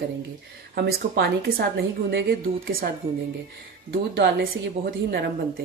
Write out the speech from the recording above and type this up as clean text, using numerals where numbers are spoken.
करेंगे। हम इसको पानी के साथ नहीं गूंदेंगे, दूध के साथ गूंदेंगे। दूध डालने से ये बहुत ही नरम बनते हैं।